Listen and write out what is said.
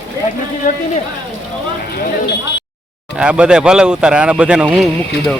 આ બધા ભલે ઉતારે, આના બધાને હું મૂકી દઉં.